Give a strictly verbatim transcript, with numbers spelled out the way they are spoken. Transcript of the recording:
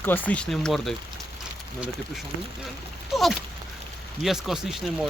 Класичною мордою. Надо капюшон. Оп! Є з класичною мордою.